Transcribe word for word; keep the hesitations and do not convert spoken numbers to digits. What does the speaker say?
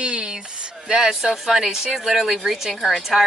That is so funny. She's literally reaching her entire